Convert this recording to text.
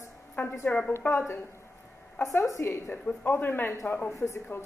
undesirable burden associated with other mental or physical